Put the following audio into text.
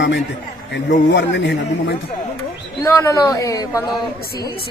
Nuevamente, ¿lo dudó Arlenis en algún momento? No, no, no, cuando si